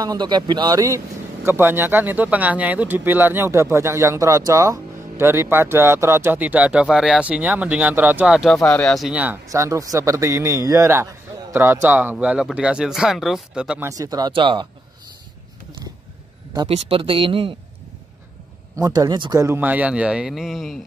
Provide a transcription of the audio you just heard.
Untuk kabin ori kebanyakan itu tengahnya itu di pilarnya udah banyak yang trocoh. Daripada trocoh tidak ada variasinya, mendingan trocoh ada variasinya. Sunroof seperti ini, ya ra. Trocoh, walaupun dikasih sunroof tetap masih trocoh. Tapi seperti ini modalnya juga lumayan ya. Ini.